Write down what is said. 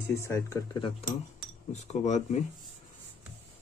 इसे साइड करके रखता हूँ। उसको बाद में।